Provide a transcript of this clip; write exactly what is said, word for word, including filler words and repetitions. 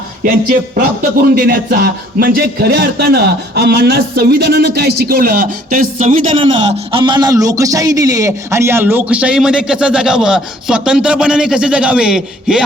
यांचे प्राप्त करून देण्याचा. म्हणजे खऱ्या अर्थानं आम्हाला संविधानानं काय शिकवलं, तर संविधानानं आम्हाला लोकशाही दिली आणि या लोकशाहीमध्ये कसं जगावं, स्वतंत्रपणाने कसे जगावे हे.